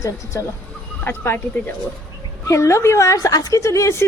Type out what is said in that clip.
চলো চলো, আজ পার্টিতে যাবো। হ্যালো ভিউয়ার্স, আজকে চলে এসেছি।